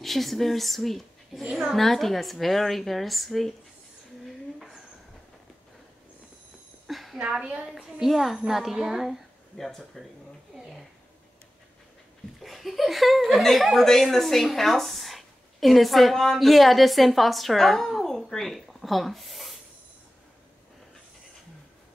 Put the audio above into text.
She's very sweet. Nadia's very, very sweet. Nadia is her name? Yeah, Nadia. Yeah, it's a pretty name. Yeah. And were they in the same house? In the same, Taiwan? Yeah, the same foster. Oh, great. Home.